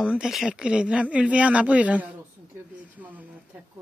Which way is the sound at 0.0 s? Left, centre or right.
Right.